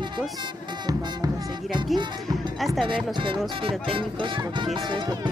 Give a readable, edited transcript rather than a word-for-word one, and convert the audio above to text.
Entonces vamos a seguir aquí hasta ver los juegos pirotécnicos, porque eso es lo que